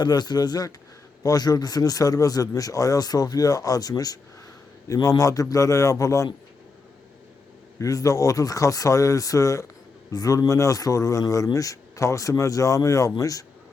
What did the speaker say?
Eleştirecek? Başörtüsünü serbest etmiş. Ayasofya açmış. İmam Hatiplere yapılan %30 kat sayısı zulmüne sorun vermiş. Taksim'e cami yapmış.